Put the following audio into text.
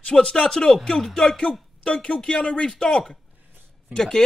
It's what starts it all. Don't kill Keanu Reeves' dog. Dickhead.